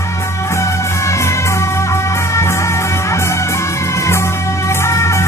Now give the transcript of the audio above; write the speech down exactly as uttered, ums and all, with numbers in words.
(no speech)